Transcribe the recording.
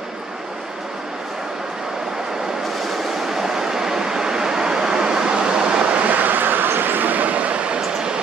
(no speech)